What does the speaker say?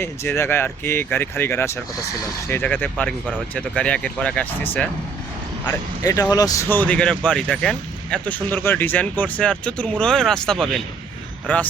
যে জায়গায় আর কি গাড়ি খালি গাড়ি আসার কথা ছিল সেই জায়গাতে পার্কিং করা হচ্ছে। তো গাড়ি একের পর এক আসতেছে। আর এটা হলো সৌদিগের বাড়ি, দেখেন এত সুন্দর করে ডিজাইন করছে। আর চতুর্মুড়ো রাস্তা পাবেন, রাস্তা।